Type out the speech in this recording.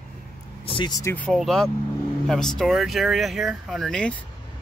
Seats do fold up. Have a storage area here underneath.